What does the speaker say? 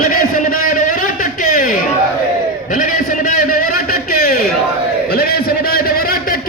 ಬಲಗೈ ಸಮುದಾಯದ ಹೋರಾಟಕ್ಕೆ, ಬಲಗೈ ಸಮುದಾಯದ ಹೋರಾಟಕ್ಕೆ, ಬಲಗೈ ಸಮುದಾಯದ ಹೋರಾಟಕ್ಕೆ.